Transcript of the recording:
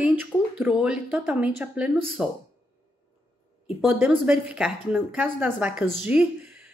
Ambiente controle totalmente a pleno sol. E podemos verificar que no caso das vacas de